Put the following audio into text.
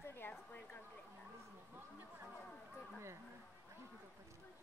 一人あそこに隠れた。ね。